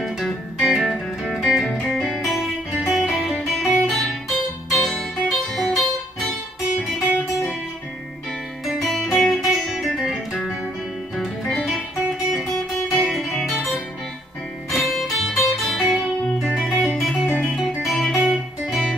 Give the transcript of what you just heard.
(no speech)